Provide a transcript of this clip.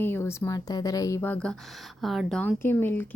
Use ಮಾಡ್ತಾಯಿದ್ದಾರೆ. ಇವಾಗ donkey milk.